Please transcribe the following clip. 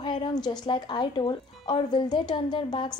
Hairong just like I told, or will they turn their backs